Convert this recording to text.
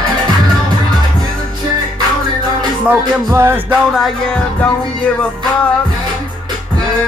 Smoking blunts, don't I? Yeah, don't give a fuck. Yeah.